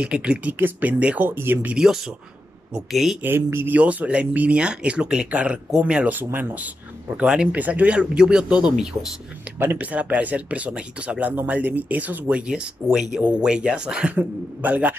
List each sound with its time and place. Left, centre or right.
0.0 s speech: centre
1.8 s speech: centre
3.2 s speech: right
3.7 s speech: centre
9.6 s speech: right